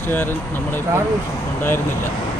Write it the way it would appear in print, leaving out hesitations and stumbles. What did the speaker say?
നമ്മുടെ ഇപ്പോൾ ഉണ്ടായിരുന്നില്ല.